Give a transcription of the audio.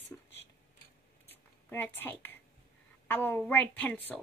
Smudged. I'm going to take our red pencil.